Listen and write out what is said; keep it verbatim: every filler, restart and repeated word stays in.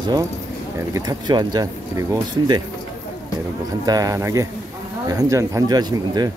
이렇게 탁주 한 잔, 그리고 순대 이런 거 간단하게 한 잔 반주하시는 분들.